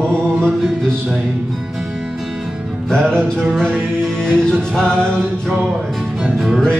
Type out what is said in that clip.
Woman do the same. Better to raise a child in joy than to raise.